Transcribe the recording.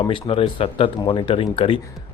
કમિશનરે સતત મોનિટરિંગ કરી.